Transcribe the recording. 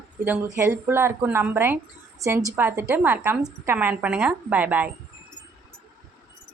இது உங்களுக்கு ஹெல்ப்ஃபுல்லாக இருக்கும்னு நம்புகிறேன். செஞ்சு பார்த்துட்டு மறக்காமல் கமெண்ட் பண்ணுங்கள். பாய் பாய்.